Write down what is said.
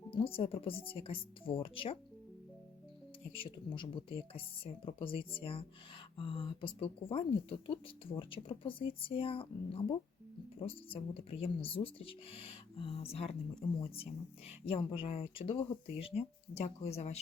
Ну, це пропозиція якась творча. Якщо тут може бути якась пропозиція по спілкуванню, то тут творча пропозиція, або просто це буде приємна зустріч з гарними емоціями. Я вам бажаю чудового тижня. Дякую за ваші.